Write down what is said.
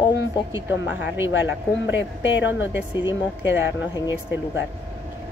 O un poquito más arriba a la cumbre, pero nos decidimos quedarnos en este lugar.